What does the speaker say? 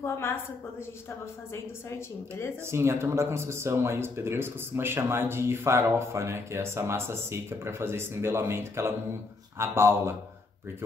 A massa quando a gente estava fazendo certinho, beleza? Sim, a turma da construção aí, os pedreiros costumam chamar de farofa, né? Que é essa massa seca para fazer esse nivelamento que ela não abaula. Porque